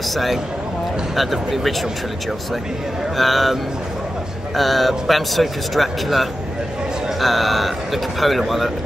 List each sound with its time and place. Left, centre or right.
0.1 s a man's voice: centre
3.2 s a man's voice: centre
4.6 s a man's voice: centre